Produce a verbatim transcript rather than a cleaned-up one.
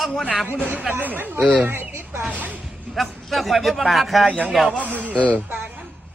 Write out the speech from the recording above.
หัวหน้าผู้นึงคือกันนี่นี่ เออ ถ้าถ้าข่อยบ่บังคับ ปากค่าหยังดอก ว่ามือนี่ เออ ปากมัน